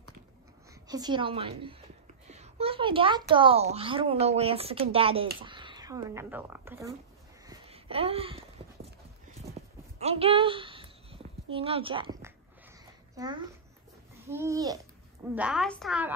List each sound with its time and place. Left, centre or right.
0.8 s speech: centre
7.4 s a sound: centre
9.5 s clip-clop: centre
11.5 s a child's voice: centre